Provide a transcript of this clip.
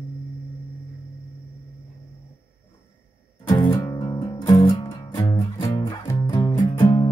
(no speech)